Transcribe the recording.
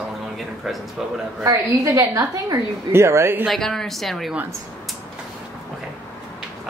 The only one getting presents, but whatever. All right, you either get nothing or you... Yeah, right? Like, I don't understand what he wants. Okay.